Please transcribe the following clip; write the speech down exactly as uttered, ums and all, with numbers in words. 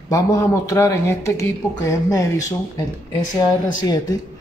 Vamos a mostrar en este equipo que es Mevison, el S A R siete.